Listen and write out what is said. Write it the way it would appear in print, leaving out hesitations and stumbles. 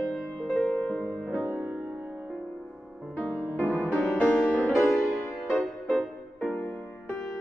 (no speech)